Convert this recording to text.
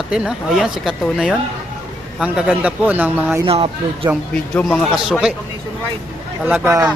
Natin ha. Ayan, si Katuna yon. Ang gaganda po ng mga ina-upload yung video, mga kasuki. Nationwide. Talagang